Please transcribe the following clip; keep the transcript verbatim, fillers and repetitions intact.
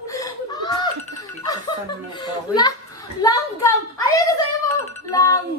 Ikasan mo ka, uy. La- langgam! Ayun na sa'yo mo! Lang.